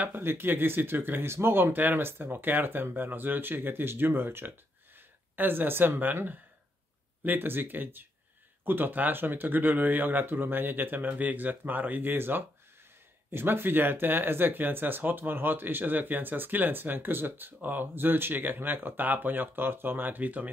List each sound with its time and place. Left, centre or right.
0.1 s speech: right
7.2 s speech: right